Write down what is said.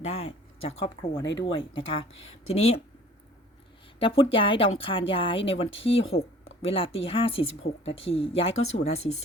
ได้จากครอบครัวได้ด้วยนะคะ ทีนี้ ดาวพุธย้ายดาวอังคารย้ายในวันที่ 6 เวลาตี 5:46 นาทีย้ายเข้าสู่ราศี